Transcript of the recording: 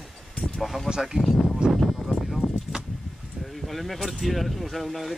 Bajamos aquí, bajamos aquí más rápido. Igual es mejor tirar, o sea, una vez.